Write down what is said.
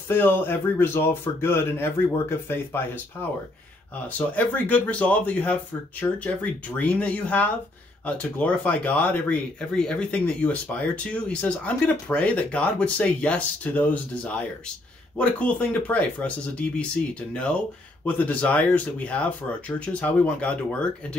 Fulfill every resolve for good and every work of faith by his power. So every good resolve that you have for church, every dream that you have to glorify God, everything that you aspire to, he says, I'm going to pray that God would say yes to those desires. What a cool thing to pray for us as a DBC, to know what the desires that we have for our churches, how we want God to work, and to